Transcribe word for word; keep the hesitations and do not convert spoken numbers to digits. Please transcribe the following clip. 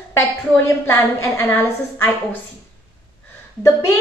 Petroleum Planning and Analysis I O C. The